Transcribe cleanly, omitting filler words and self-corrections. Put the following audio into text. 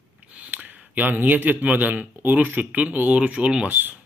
Yani niyet etmeden oruç tuttun, o oruç olmaz.